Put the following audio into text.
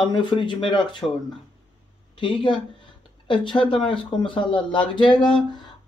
हमने फ्रिज में रख छोड़ना, ठीक है। अच्छा तरह इसको मसाला लग जाएगा।